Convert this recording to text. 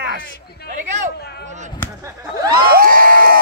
Let it go.